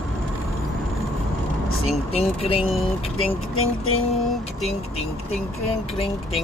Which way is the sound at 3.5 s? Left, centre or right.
Left.